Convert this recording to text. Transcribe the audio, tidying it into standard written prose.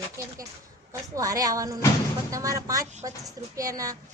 કેમ કે કશું હારે આવવાનું નથી, પણ તમારા 5-25 રૂપિયાના.